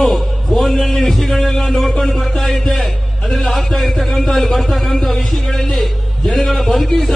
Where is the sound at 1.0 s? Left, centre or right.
Centre.